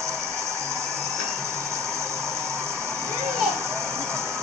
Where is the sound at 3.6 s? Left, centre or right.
Right.